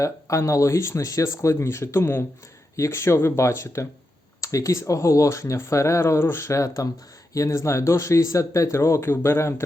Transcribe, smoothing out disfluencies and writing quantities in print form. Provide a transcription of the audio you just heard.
Аналогічно ще складніше. Тому, якщо ви бачите якісь оголошення Ferrero Rocher, там, я не знаю, до 65 років беремо.